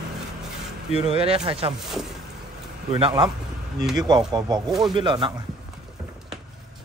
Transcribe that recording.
Pioneer SS 200. Đuổi nặng lắm. Nhìn cái quả vỏ gỗ biết là nặng này.